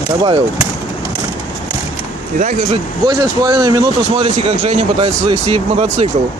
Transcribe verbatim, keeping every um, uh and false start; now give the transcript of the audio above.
Добавил. Итак, уже восемь с половиной минут вы смотрите, как Женя пытается завести мотоцикл.